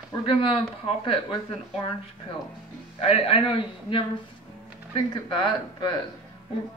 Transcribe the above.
We're gonna pop it with an orange peel. I know you never think of that, but